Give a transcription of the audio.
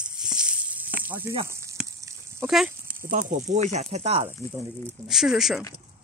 好，就这样。 OK。就把火拨一下，太大了，你懂这个意思吗？是是是。